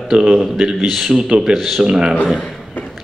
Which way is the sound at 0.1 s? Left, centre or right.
Centre.